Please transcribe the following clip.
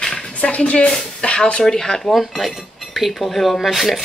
Second year, the house already had one, like the people who I'm renting it